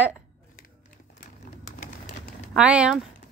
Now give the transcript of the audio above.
I am.